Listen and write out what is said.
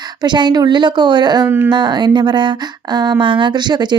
പക്ഷേ അതിന്റെ ഉള്ളിലൊക്കെ ഓരോ എന്നാ പറയുക, മാങ്ങാ കൃഷിയൊക്കെ.